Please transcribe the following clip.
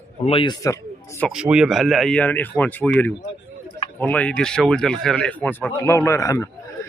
والله يستر. السوق شوية بحال عيان الاخوان شوية اليوم، والله يدير الشاول ديال الخير الاخوان تبارك الله، والله يرحمنا.